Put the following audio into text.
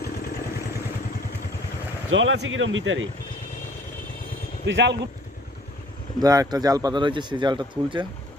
জল আছে কিরম ভিতরে? তুই জাল একটা জাল পাতা রয়েছে, সেই জালটা তুলছে।